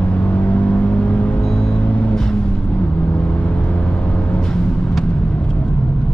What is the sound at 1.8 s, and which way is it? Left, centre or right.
Vehicle, left.